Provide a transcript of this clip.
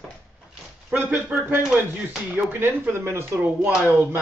For the Pittsburgh Penguins, Jussi Jokinen. For the Minnesota Wild,